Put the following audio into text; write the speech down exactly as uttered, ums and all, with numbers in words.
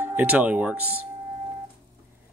It totally works.